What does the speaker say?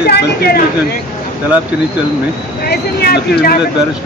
बल्दी division तालाब चीनी में नकीब मिल्लत बैरिस्टर।